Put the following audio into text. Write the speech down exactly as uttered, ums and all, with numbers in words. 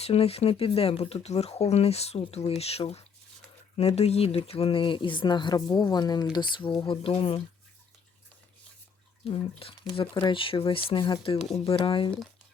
У них не піде, бо тут Верховний суд вийшов. Не доїдуть вони із награбованим до свого дому. От, заперечую весь негатив, убираю.